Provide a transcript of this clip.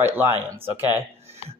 Lions, okay?